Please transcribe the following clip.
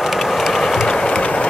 (no speech)